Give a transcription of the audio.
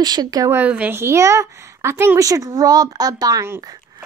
We should go over here. I think we should rob a bank.